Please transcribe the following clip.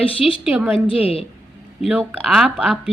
वैशिष्ट्य म्हणजे लोक.